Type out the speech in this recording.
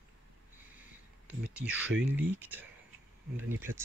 Damit die schön liegt und dann die Plätze.